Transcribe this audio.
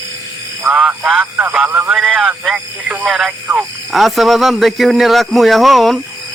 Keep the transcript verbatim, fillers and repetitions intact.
আচ্ছা, ভালো করে দেখ শুনে রাখো। আচ্ছা বাজান, দেখি শুনে রাখমু এখন।